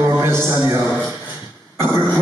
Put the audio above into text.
Our best anyhow.